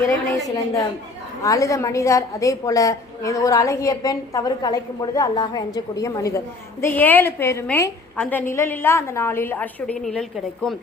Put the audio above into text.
இறைவனை சிறந்த அழுத மனிதர், அதே போல ஒரு அழகிய பெண் தவறுக்கு அழைக்கும் பொழுது அல்லாஹ்வை அஞ்சக்கூடிய மனிதர். இந்த 7 பேருமே அந்த நிழலில்லா அந்த நாளில் அர்ஷுடைய நிழல் கிடைக்கும்.